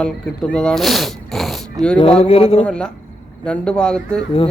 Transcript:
കിട്ടുന്നതാണ്. ഈ ഒരു ഭാഗം മാത്രമല്ല, രണ്ട് ഭാഗത്ത്.